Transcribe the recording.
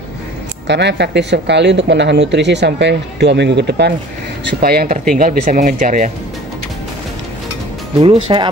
Karena efektif sekali untuk menahan nutrisi sampai 2 minggu ke depan supaya yang tertinggal bisa mengejar ya. Dulu saya